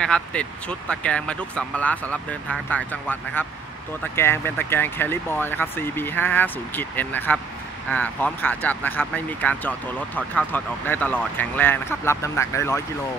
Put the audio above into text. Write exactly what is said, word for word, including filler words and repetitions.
นะครับติดชุดตะแกรงบรรทุกสัมภาระสำหรับเดินทางต่างจังหวัดนะครับ ตัวตะแกรงเป็นตะแกรงแคลิบอยนะครับ ซี บี ห้าห้าศูนย์ เอ็น นะครับอ่าพร้อมขาจับนะครับ ไม่มีการเจาะตัวรถถอดเข้าถอดออกได้ตลอดแข็งแรงนะครับ รับน้ำหนักได้ร้อยกิโล